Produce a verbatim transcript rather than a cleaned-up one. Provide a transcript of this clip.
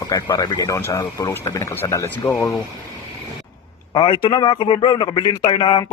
Pagkain para ibigay doon sa natutulog sa tabi ng kalsada. Let's go! Ah, ito na mga kabrom, nakabili na tayo ng